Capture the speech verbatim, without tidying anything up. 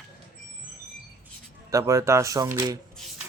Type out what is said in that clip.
তারপরে তার সঙ্গে।